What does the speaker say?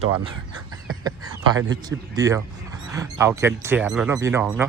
ตอน ภายในคลิปเดียว เอาแขนๆ แล้วเนาะพี่น้องเนาะ